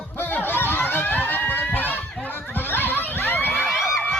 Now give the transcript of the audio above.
เฮ้ยเฮ้ย